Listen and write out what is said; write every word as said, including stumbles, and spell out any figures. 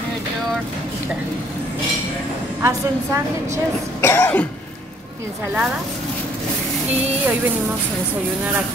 New York Pita. Hacen sándwiches, ensaladas y hoy venimos a desayunar aquí.